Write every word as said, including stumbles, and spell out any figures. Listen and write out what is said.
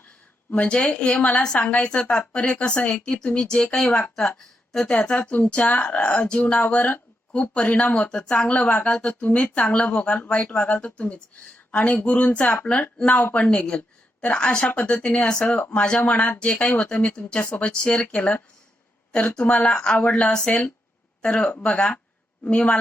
म्हणजे हे मला सांगायचं तात्पर्य कसं आहे की तुम्ही जे काही वागता तर त्याचा तुमच्या अ, जीवनावर खूप परिणाम होतो. चांगलं वागाल तर तुम्हीच चांगलं भोगाल, वाईट वागाल तर तुम्हीच, आणि गुरूंचं आपलं नाव पण निघेल. तर अशा पद्धतीने असं माझ्या मनात जे काही होतं मी तुमच्यासोबत शेअर केलं. तर तुम्हाला आवडलं असेल तर बघा. मी मला.